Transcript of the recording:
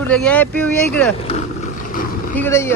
ये पिऊ, ये इकडं, इकडे ये.